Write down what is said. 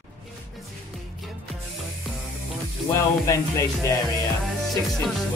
Well ventilated area, 6 inches.